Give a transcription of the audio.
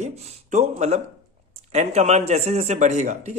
तो मतलब n का मान जैसे जैसे बढ़ेगा, ठीक है।